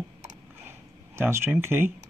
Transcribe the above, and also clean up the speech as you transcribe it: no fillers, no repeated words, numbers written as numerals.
Downstream key.